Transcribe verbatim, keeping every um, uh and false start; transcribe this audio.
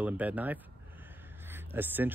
And bed knife. Essential.